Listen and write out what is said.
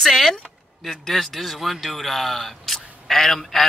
This is one dude, Adam.